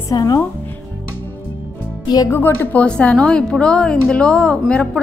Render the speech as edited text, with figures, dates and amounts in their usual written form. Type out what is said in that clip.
Egg కొట్టి పోసాను. ఇప్పుడు ఇందులో మిరప్పొడి.